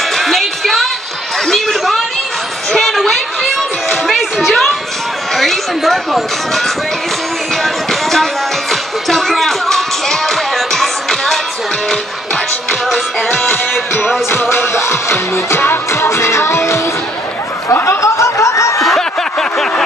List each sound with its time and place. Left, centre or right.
0.1 s music: centre
1.4 s a sound: centre
2.7 s music: centre
5.3 s run: centre
7.6 s music: centre
12.9 s music: centre
14.5 s music: left
14.8 s music: left
17.8 s snicker: left
18.8 s a sound: centre